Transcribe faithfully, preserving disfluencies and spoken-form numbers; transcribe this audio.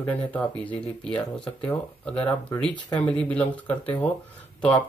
है तो आप easily P R हो सकते हो। अगर आप rich family belongs करते हो तो आप।